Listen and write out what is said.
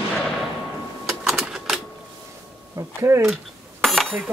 Okay, let's take a